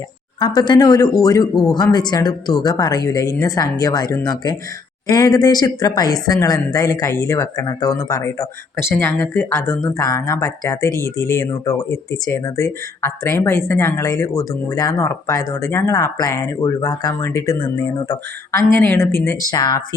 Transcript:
അപ്പം തന്നെ ഒരു ഊഹം വെച്ചാണ്ട് തുക പറയൂല, ഇന്ന സംഖ്യ വരും എന്നൊക്കെ. ഏകദേശം ഇത്ര പൈസ നിങ്ങൾ എന്തായാലും കയ്യിൽ വെക്കണം കേട്ടോ എന്ന് പറയട്ടോ. പക്ഷെ ഞങ്ങൾക്ക് അതൊന്നും താങ്ങാൻ പറ്റാത്ത രീതിയിലായിരുന്നു കേട്ടോ എത്തിച്ചേർന്നത്. അത്രയും പൈസ ഞങ്ങളതിൽ ഒതുങ്ങൂല എന്ന് ഉറപ്പായതുകൊണ്ട് ഞങ്ങൾ ആ പ്ലാൻ ഒഴിവാക്കാൻ വേണ്ടിയിട്ട് നിന്നേന്നു കേട്ടോ. അങ്ങനെയാണ് പിന്നെ ഷാഫി.